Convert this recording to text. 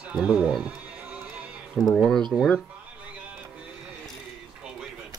Number 1. Number 1 is the winner.